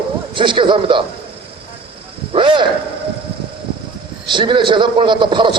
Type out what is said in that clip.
주식회사입니다. 왜? 시민의 재산권을 갖다 팔아.